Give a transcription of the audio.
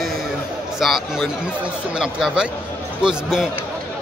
Sa, mwen, nou fè yon semèn ap travay. Koz bon.